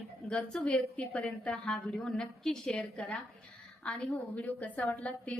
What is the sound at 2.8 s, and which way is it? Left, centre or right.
A woman's voice, centre.